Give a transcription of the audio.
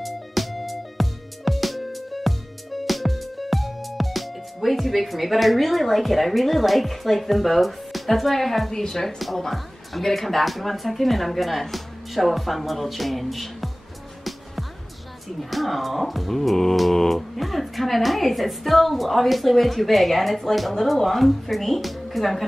It's way too big for me, but I really like it. I really like them both. That's why I have these shirts. Hold on. I'm gonna come back in 1 second and I'm gonna show a fun little change. See now. Ooh. Yeah, it's kind of nice. It's still obviously way too big and it's like a little long for me because I'm kind